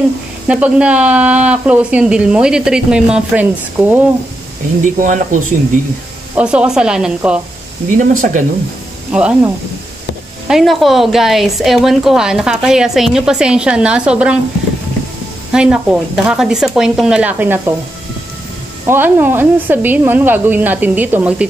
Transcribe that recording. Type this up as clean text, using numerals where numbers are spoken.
Na pag na-close yung deal mo, ititreat mo yung mga friends ko. Eh, hindi ko nga na-close yung deal. O so kasalanan ko. Hindi naman sa ganun. O ano? Ay nako, guys, ewan ko ha, nakakahiya sa inyo, pasensya na. Sobrang, ay nako, nakaka-disappoint tong lalaki na to. O ano sabihin mo, ano gagawin natin dito?